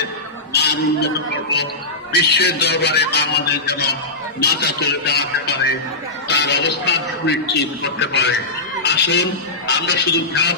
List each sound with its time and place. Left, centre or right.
0.5 s a man's voice: left